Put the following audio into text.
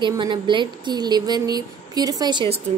మన బ్లడ్కి, లివర్ని ప్యూరిఫై చేస్తుంది.